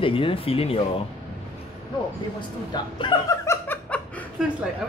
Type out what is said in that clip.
That you didn't fill in your... No, it was too dark. So it's like I